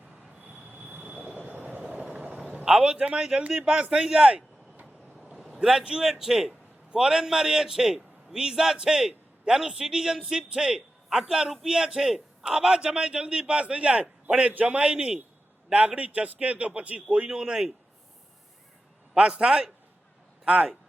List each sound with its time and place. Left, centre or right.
0.5 s train wheels squealing: right
1.2 s train: right
1.8 s a sound: right
3.5 s a man's voice: centre
5.6 s a man's voice: centre
19.1 s a man's voice: right